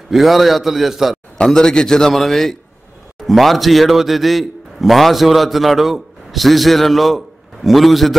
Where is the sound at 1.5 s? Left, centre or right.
Centre.